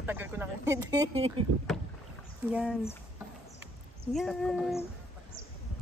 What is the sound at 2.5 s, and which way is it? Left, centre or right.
Speech, centre.